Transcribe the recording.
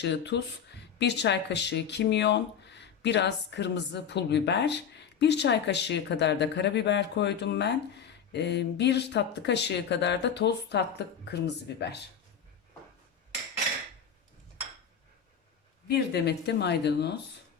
Tuz, 1 çay kaşığı kimyon, biraz kırmızı pul biber, 1 çay kaşığı kadar da karabiber koydum ben. 1 tatlı kaşığı kadar da toz tatlı kırmızı biber. Bir demet de maydanoz.